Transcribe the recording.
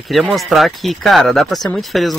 Queria mostrar que, cara, dá pra ser muito feliz no